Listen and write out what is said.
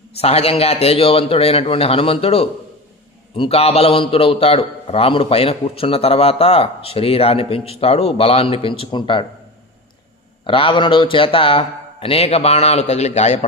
సహజంగా తేజోవంతుడైనటువంటి హనుమంతుడు ఇంకా బలవంతుడవుతాడు. రాముడు పైన కూర్చున్న తర్వాత శరీరాన్ని పెంచుతాడు, బలాన్ని పెంచుకుంటాడు. రావణుడు చేత అనేక బాణాలు తగిలి.